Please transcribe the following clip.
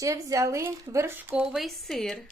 Ще взяли вершковий сир.